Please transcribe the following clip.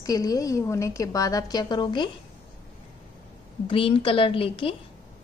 के लिए ये होने के बाद आप क्या करोगे, ग्रीन कलर लेके।